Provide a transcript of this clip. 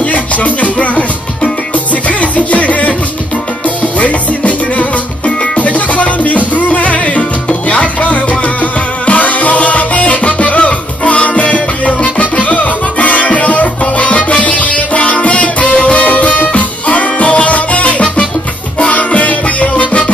Yɛnkyerɛ nyɛ koraa. Sika esi gye yɛn. Wei si ne nyinaa. Ɛkyɛ Kwame Nkrumah. Yɛaka wa.